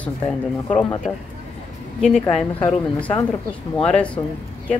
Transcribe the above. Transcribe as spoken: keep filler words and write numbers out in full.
Τα έντονα χρώματα. Γενικά είμαι χαρούμενος άνθρωπος, μου αρέσουν και